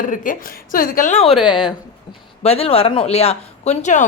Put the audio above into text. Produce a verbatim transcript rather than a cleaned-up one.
இருக்குது. ஸோ இதுக்கெல்லாம் ஒரு பதில் வரணும் இல்லையா? கொஞ்சம்.